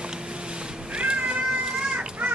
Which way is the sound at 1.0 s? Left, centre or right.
Right.